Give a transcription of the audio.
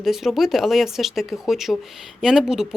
Десь робити, але я все ж таки хочу, я не буду.